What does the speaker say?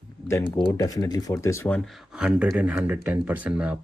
Then go definitely for this one. 100 and 110% मैं।